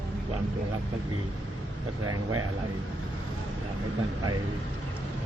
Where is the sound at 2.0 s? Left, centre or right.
Right.